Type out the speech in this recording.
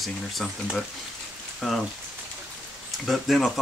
Or something, but then I thought.